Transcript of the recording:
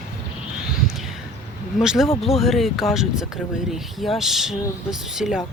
Можливо, блогери і кажуть за Кривий Ріг. Я ж без усіляк.